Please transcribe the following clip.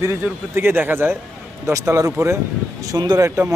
ব্রিজের উপর থেকেই দেখা যায়, দশতলার উপরে সুন্দর একটা।